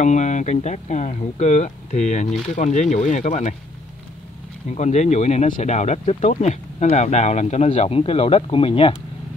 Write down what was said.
Trong canh tác hữu cơ thì những cái con dế nhũi này các bạn này, những con dế nhũi này nó sẽ đào đất rất tốt nha. Nó là đào làm cho nó rỗng cái lỗ đất của mình nha.